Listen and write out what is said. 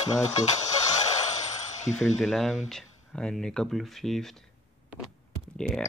Macro. He failed the launch and a couple of shifts. Yeah.